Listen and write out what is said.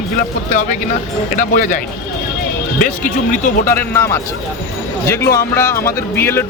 Fill up করতে হবে কিনা এটা বোঝা যায়নি। বেশ কিছু মৃত ভোটারের নাম আছে, যেগুলো আমরা আমাদের বিএলএ।